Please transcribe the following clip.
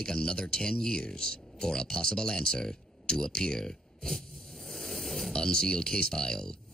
Another 10 years for a possible answer to appear. Unsealed case file.